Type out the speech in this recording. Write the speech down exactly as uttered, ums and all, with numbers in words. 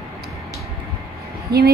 ये मेरी।